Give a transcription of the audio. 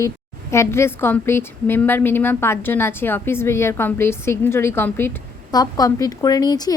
Address complete, member minimum 5 জন আছে, office bearer complete, signatory complete, সব complete করে নিয়েছি।